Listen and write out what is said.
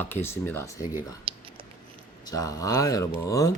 박혀 있습니다. 세 개가. 자, 여러분.